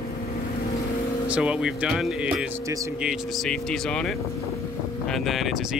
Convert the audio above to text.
So what we've done is disengage the safeties on it, and then it's as